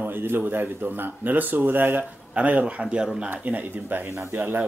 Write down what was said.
Waan idinla wadaagi doonaa, nala soo wadaaga. Anagana waxaan diyaar u nahay inaan idin baahina haddii Allah.